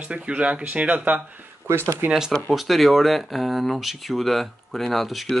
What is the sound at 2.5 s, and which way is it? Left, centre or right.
Speech, centre.